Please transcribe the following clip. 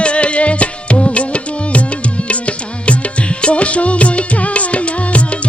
ও গো নিশা, ও সময়।